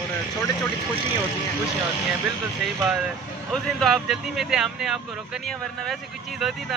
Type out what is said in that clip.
और छोटी छोटी खुशियाँ होती हैं। खुशियाँ होती हैं, बिल्कुल सही बात है। उस दिन तो आप जल्दी में थे, हमने आपको रोका नहीं है, वरना वैसे कोई चीज़ होती ना।